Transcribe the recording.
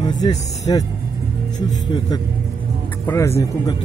Вот здесь я чувствую, так к празднику готовится.